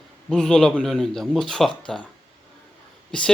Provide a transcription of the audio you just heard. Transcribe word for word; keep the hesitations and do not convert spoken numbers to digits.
Buzdolabının önünde, mutfakta. Bir